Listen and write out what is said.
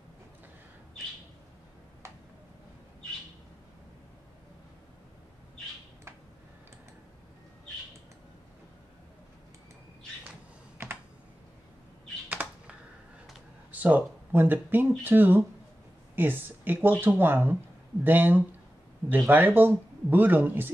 So when the pin 2 is equal to 1, then the variable button is